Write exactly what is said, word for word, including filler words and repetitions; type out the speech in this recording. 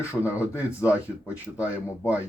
Що народить захід, почитаємо, бай.